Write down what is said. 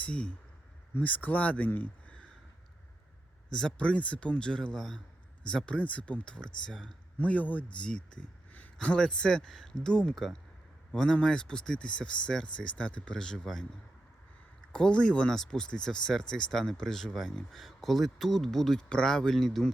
Всі ми складені за принципом джерела, за принципом Творця. Ми його діти. Але це думка, вона має спуститися в серце і стати переживанням. Коли вона спуститься в серце і стане переживанням? Коли тут будуть правильні думки.